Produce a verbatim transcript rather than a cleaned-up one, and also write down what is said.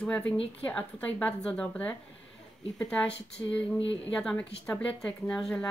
Złe wyniki, a tutaj bardzo dobre. I pytała się, czy nie jadłam jakichś tabletek na żelazo.